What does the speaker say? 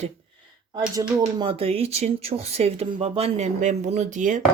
Acılı olmadığı için çok sevdim babaannem ben bunu diye.